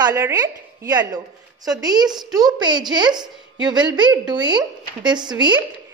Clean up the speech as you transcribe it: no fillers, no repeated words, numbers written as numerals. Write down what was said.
Color it yellow. So these two pages you will be doing this week.